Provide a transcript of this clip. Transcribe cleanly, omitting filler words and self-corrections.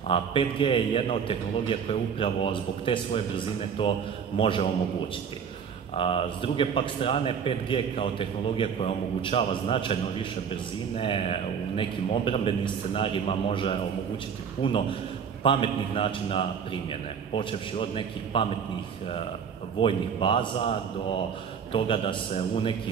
A 5G je jedna od tehnologija koja upravo zbog te svoje brzine to može omogućiti. A s druge pak strane, 5G kao tehnologija koja omogućava značajno više brzine u nekim obrambenim scenarijima može omogućiti puno pametnih načina primjene, počevši od nekih pametnih vojnih baza do toga da se u nekim